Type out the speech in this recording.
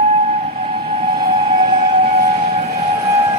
(no speech)